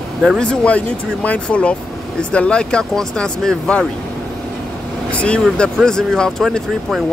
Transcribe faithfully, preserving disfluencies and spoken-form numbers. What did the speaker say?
The reason why you need to be mindful of is the Leica constants may vary. See, with the prism you have twenty-three point one.